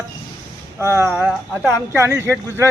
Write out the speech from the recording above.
आता आमचे अनिल शेठ गुजरात.